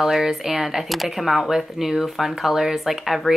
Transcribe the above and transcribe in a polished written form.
And I think they come out with new fun colors like every